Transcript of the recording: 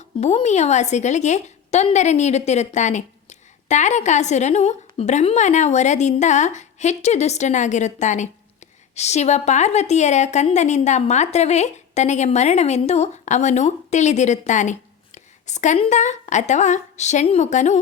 ಭೂಮಿಯ ವಾಸಿಗಳಿಗೆ ತೊಂದರೆ ನೀಡುತ್ತಿರುತ್ತಾನೆ. ತಾರಕಾಸುರನು ಬ್ರಹ್ಮನ ವರದಿಂದ ಹೆಚ್ಚು ದುಷ್ಟನಾಗಿರುತ್ತಾನೆ. ಶಿವಪಾರ್ವತಿಯರ ಕಂದನಿಂದ ಮಾತ್ರವೇ ತನಗೆ ಮರಣವೆಂದು ಅವನು ತಿಳಿದಿರುತ್ತಾನೆ. ಸ್ಕಂದ ಅಥವಾ ಷಣ್ಮುಖನು.